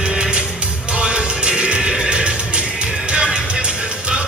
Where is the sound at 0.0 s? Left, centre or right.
Centre.